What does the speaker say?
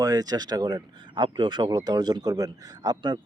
চেষ্টা করেন, আপনিও সফলতা অর্জন করবেন। আপনার।